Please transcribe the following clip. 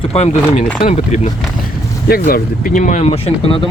Приступаємо до заміни. Що нам потрібно? Як завжди, піднімаємо машинку на.